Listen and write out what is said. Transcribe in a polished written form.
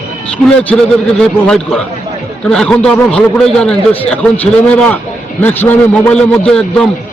স্কুলের ছেলেদেরকে প্রোভাইড করা। কারণ এখন তো আপনারা ভালো করেই জানেন যে এখন ছেলেমেয়েরা ম্যাক্সিমাম মোবাইলের মধ্যে একদম।